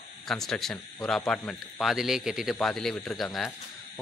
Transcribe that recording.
Construction, ஒரு apartment பாதியிலே கட்டிட்டு பாதியிலே விட்டுருக்காங்க.